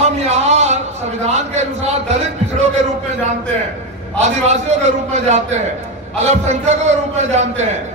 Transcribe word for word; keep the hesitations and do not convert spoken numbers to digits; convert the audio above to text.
हम यहाँ संविधान के अनुसार दलित पिछड़ों के रूप में जानते हैं, आदिवासियों के रूप में जानते हैं, अल्पसंख्यकों के रूप में जानते हैं।